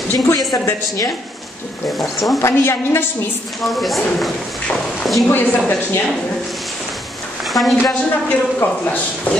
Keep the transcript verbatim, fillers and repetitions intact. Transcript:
Dziękuję serdecznie. Dziękuję bardzo. Pani Janina Śmist. Dziękuję serdecznie. Pani Grażyna Pieróg-Kotlarz.